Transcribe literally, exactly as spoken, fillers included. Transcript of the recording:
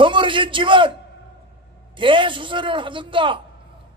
허물어진 집은 대수선을 하든가.